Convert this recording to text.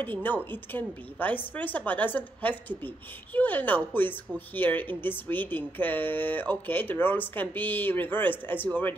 Know it can be vice versa, but doesn't have to be. You will know who is who here in this reading. Okay, the roles can be reversed, as you already